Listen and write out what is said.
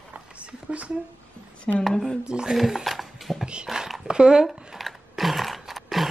C'est quoi ça? C'est un 9. 19. Quoi?